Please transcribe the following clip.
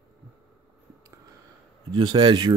It just has your